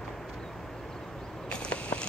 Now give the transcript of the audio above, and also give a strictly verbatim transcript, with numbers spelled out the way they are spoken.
(no speech)